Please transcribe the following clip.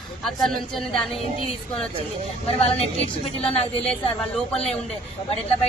అక్కడ నుంచి దాన్ని ఇంటికి తీసుకొని వచ్చింది. మరి వాళ్ళని ఎట్లా ఇడిచిపెట్టిలో నాకు తెలియదు సార్. వాళ్ళ లోపలనే ఉండే వాడు ఎట్లా.